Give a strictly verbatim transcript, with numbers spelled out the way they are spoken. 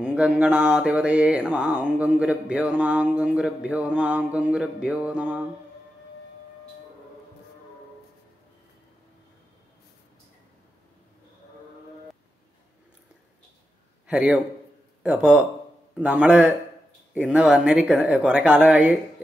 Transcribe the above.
ഗംഗണാധിപതയേ നമഃ. ഓം ഗംഗുരുഭ്യോ നമഃ. ഓം ഗംഗുരുഭ്യോ നമഃ. ഓം ഗംഗുരുഭ്യോ നമഃ. ഹരി ഓം. അപ്പോൾ നമ്മൾ ഇന്ന് വന്നിരിക്കുന്ന കുറേ കാലമായി.